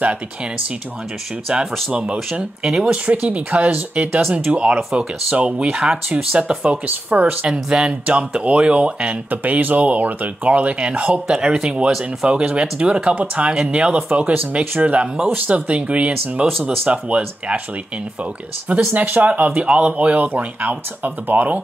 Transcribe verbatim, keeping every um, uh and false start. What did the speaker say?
That the Canon C two hundred shoots at for slow motion. And it was tricky because it doesn't do autofocus. So we had to set the focus first and then dump the oil and the basil or the garlic and hope that everything was in focus. We had to do it a couple times and nail the focus and make sure that most of the ingredients and most of the stuff was actually in focus. For this next shot of the olive oil pouring out of the bottle,